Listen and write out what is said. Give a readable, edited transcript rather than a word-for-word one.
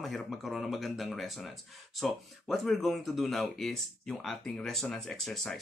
Mahirap magkaroon ng magandang resonance. So, what we're going to do now is yung ating resonance exercise.